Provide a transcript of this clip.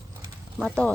มาต่อ